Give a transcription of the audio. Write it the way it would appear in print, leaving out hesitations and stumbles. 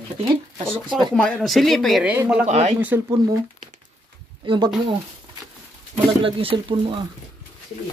Patingin. Paano kumaya ng cellphone mo? Sili pa ere, Yung malaglag mo yung cellphone mo. Yung bag mo oh. Malaglag yung cellphone mo ah.